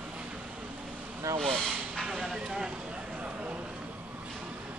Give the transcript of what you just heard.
Now what? We're gonna start.